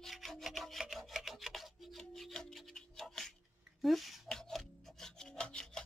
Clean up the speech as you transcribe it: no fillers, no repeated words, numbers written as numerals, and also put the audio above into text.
Oop.